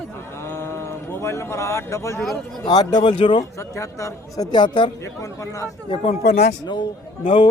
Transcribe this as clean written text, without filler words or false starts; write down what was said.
Mobile number 800. 800. 77. 77. 49. 49. 9. 9.